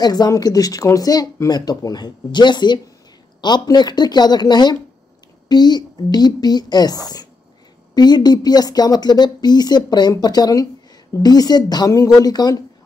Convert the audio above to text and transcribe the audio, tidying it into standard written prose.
Exam के दृष्टिकोण से महत्वपूर्ण है। जैसे आपने एक ट्रिक याद रखना है, PDPS। PDPS क्या मतलब है? P से प्रेम प्रचारणी, D से धामी गोलीकांड,